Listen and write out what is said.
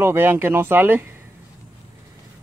Vean que no sale.